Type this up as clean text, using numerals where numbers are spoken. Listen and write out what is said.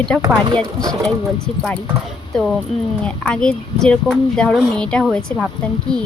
যেটা পারি আর কি সেটাই বলছি, পারি। তো আগে যেরকম ধরো মেয়েটা হয়েছে, ভাবতাম কি।